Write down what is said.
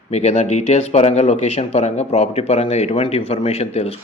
మీకు ఏదైనా డీటెయిల్స్ పరంగా, లొకేషన్ పరంగా, ప్రాపర్టీ పరంగా ఎటువంటి ఇన్ఫర్మేషన్ తెలుసుకో.